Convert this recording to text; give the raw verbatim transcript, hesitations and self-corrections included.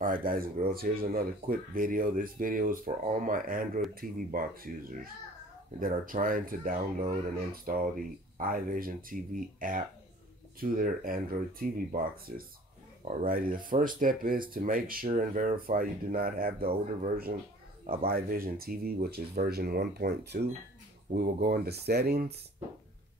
Alright guys and girls, here's another quick video. This video is for all my Android T V box users that are trying to download and install the iVision T V app to their Android T V boxes. Alrighty, the first step is to make sure and verify you do not have the older version of iVision T V, which is version one point two. We will go into settings.